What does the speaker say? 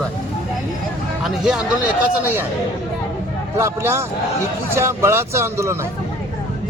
आहे आणि हे आंदोलन एकाचं नाही आहे, तर आपल्या एकीच्या बळाचं आंदोलन आहे.